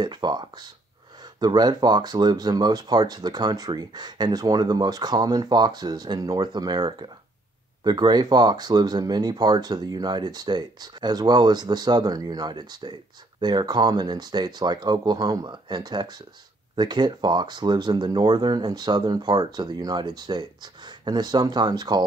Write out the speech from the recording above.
Kit fox. The red fox lives in most parts of the country and is one of the most common foxes in North America. The gray fox lives in many parts of the United States, as well as the southern United States. They are common in states like Oklahoma and Texas. The kit fox lives in the northern and southern parts of the United States and is sometimes called